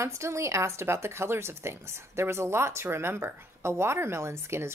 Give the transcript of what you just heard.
Constantly asked about the colors of things. There was a lot to remember. A watermelon skin is